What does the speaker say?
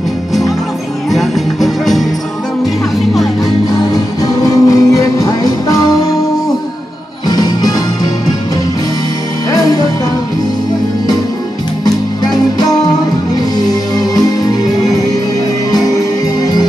亦睇到，香港更加。